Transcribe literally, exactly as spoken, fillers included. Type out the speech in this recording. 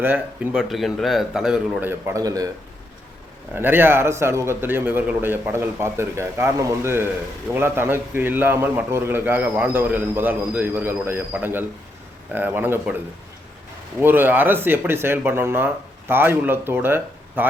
பின்பற்றுகின்ற தலைவர்களுடைய படங்கள் நிறையா அரசு அலுவலகத்துலேயும் இவர்களுடைய படங்கள் பார்த்துருக்கேன். காரணம் வந்து இவங்களாம் தனக்கு இல்லாமல் மற்றவர்களுக்காக வாழ்ந்தவர்கள் என்பதால் வந்து இவர்களுடைய படங்கள் வணங்கப்படுது. ஒரு அரசு எப்படி செயல்படணும்னா தாய் உள்ளத்தோட தாய்.